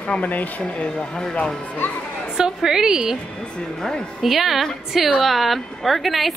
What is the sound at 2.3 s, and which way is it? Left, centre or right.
Speech, centre.